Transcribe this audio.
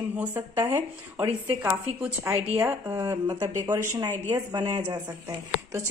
हो सकता है और इससे काफी कुछ आइडिया मतलब डेकोरेशन आइडियाज बनाया जा सकता है। तो।